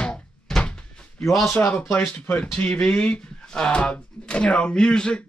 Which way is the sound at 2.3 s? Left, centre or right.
Left.